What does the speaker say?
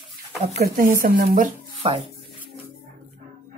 अब करते हैं सम नंबर 5।